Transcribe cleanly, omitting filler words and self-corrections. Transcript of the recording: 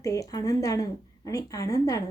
ते आनंदानं आणि आनंदानं.